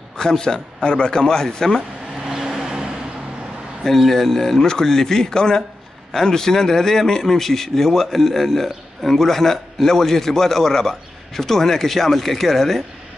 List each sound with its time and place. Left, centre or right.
0.2 s a man's voice: centre
2.2 s vehicle: centre
4.1 s a man's voice: centre